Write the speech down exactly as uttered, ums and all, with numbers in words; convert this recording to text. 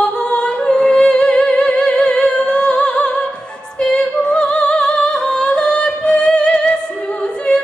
Говорила, співала пісню.